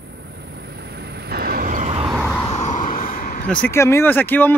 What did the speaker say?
Así que amigos, aquí vamos.